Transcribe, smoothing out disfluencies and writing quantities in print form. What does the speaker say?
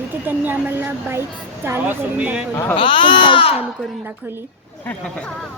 इथे त्यांनी आम्हाला बाईक चालू करून दाखवली, प्रत्येक बाईक चालू करून दाखवली.